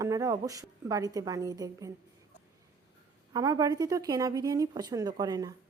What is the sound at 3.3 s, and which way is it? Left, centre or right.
A woman's voice, centre.